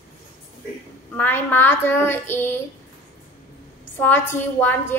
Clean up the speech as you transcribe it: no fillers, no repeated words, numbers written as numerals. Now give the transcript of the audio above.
My mother is 41.